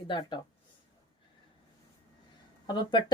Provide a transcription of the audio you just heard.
ഇതാട്ടോ. അപ്പൊ പെട്ടെന്ന്.